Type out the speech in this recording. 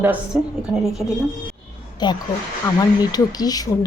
আসছে, এখানে রেখে দিলাম। দেখো আমার মিঠু কি সুন্দর।